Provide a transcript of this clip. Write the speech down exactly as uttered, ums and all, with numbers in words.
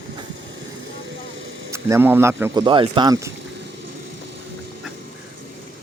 Йдемо в напрямку до альтанки.